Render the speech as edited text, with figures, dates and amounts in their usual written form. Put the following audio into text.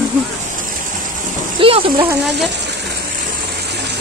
Itu yang sebelah sana aja.